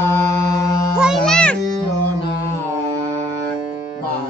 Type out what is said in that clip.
হইলা।